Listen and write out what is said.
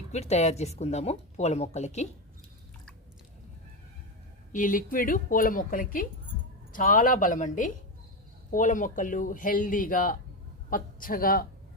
Liquid తయారు చేసుకుందాము పూల మొక్కలకి. ఈ లిక్విడ్ పూల మొక్కలకి చాలా బలమండి. పూల మొక్కలు హెల్దీగా పచ్చగా.